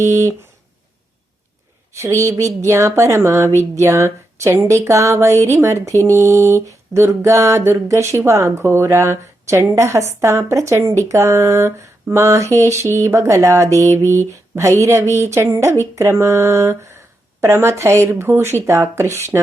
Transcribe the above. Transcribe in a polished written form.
श्रीविद्या परमा विद्या चण्डिका वैरिमर्दिनी दुर्गा दुर्गशिवा घोरा चण्डहस्ता प्रचण्डिका माहेशी बगला देवी भैरवी चण्डविक्रमा प्रमथैर्भूषिता कृष्णा।